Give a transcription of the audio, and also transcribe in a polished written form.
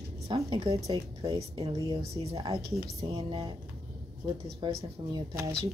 Something could take place in Leo season. I keep seeing that with this person from your past. You